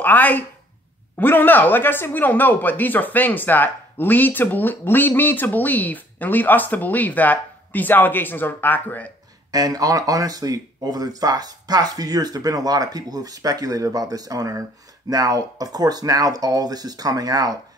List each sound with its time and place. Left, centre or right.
0.0 s speech: left
9.5 s speech: right